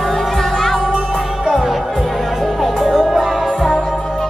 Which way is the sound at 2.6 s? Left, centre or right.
Centre.